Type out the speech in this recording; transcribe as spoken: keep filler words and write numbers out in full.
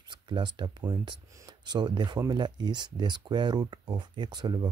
cluster points. So the formula is the square root of x all over.